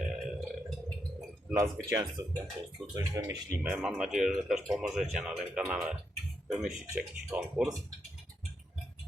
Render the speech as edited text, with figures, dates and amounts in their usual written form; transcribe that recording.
Dla zwycięzców konkursu coś wymyślimy. Mam nadzieję, że też pomożecie na tym kanale wymyślić jakiś konkurs.